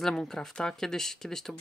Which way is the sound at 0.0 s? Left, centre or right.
Centre.